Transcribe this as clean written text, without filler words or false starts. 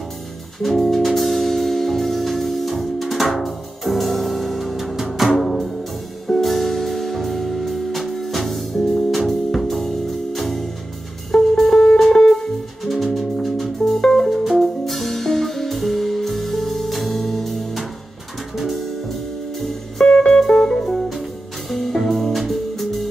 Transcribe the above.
(no speech)